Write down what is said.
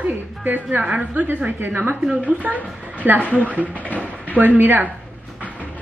Que a nosotros ya sabéis que nada más que nos gustan las Fuji. Pues mirad.